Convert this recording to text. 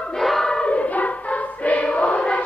Deale gata spre oraș.